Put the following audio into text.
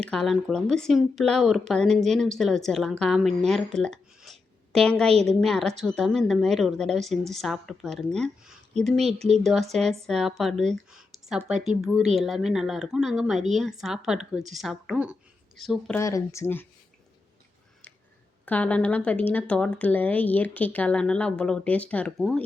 காளான் குழம்பு சிம்பிளாக ஒரு 15 நிமிஷத்தில் வச்சிடலாம். 1/4 மணி நேரத்தில். தேங்காய் எதுவுமே அரைச்சி ஊற்றாம இந்த மாதிரி ஒரு தடவை செஞ்சு சாப்பிட்டு பாருங்கள். இதுவுமே இட்லி, தோசை, சாப்பாடு, சப்பாத்தி, பூரி எல்லாமே நல்லாயிருக்கும். நாங்கள் மதியம் சாப்பாட்டுக்கு வச்சு சாப்பிட்டோம். சூப்பராக இருந்துச்சுங்க. காளானெல்லாம் பார்த்திங்கன்னா தோட்டத்தில் இயற்கை காளானெல்லாம் அவ்வளோ டேஸ்ட்டாக இருக்கும்.